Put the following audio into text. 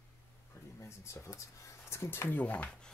Pretty amazing stuff. Let's continue on.